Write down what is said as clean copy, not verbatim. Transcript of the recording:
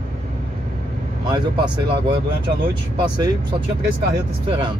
Mas eu passei lá agora durante a noite, passei, só tinha 3 carretas esperando.